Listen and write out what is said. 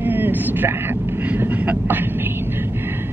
Strap. I mean,